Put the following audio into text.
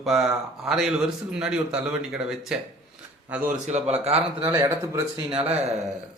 6-7 வருஷத்துக்கு முன்னாடி ஒரு தள்ளுவண்டி கடை வச்சேன். அது ஒரு சில பல காரணத்தினால, இடத்து பிரச்சனையினால.